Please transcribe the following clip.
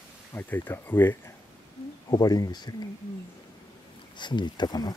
あ、いたいた。上。ホバリングしてる。巣に行ったかな。